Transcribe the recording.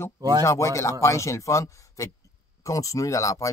Les gens voient que la pêche est le fun. Fait que continuez dans la pêche.